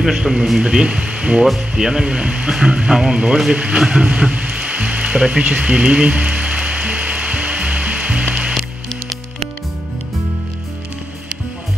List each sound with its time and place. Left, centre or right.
0.0 s speech: centre
1.4 s speech: centre
3.5 s frying: centre
5.5 s music: right